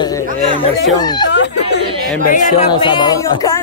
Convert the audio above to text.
En versión El Salvador.